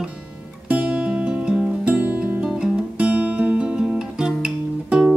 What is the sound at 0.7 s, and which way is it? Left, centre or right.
Music, centre.